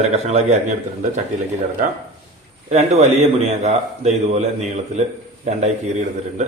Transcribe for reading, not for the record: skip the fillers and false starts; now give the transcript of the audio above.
കഷ്ണങ്ങളാക്കി അരിഞ്ഞെടുത്തിട്ടുണ്ട്. ചട്ടിയിലേക്ക് ചേർക്കാം. രണ്ട് വലിയ മുരിങ്ങക്ക ഇതുപോലെ നീളത്തിൽ രണ്ടായി കീറിയെടുത്തിട്ടുണ്ട്.